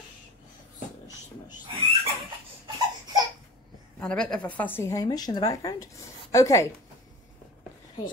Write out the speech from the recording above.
Smush, smush, smush. And a bit of a fussy Hamish in the background. Okay.